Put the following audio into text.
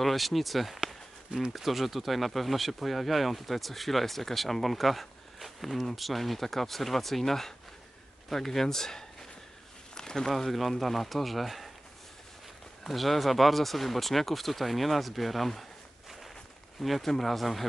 Leśnicy, którzy tutaj na pewno się pojawiają. Tutaj co chwila jest jakaś ambonka, przynajmniej taka obserwacyjna. Tak więc chyba wygląda na to, że za bardzo sobie boczniaków tutaj nie nazbieram. Nie tym razem chyba.